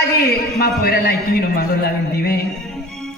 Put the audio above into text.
मा पोयरा लायकी नो मांडो लावीन दिवे.